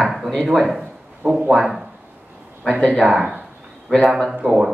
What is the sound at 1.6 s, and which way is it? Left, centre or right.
Speech, centre.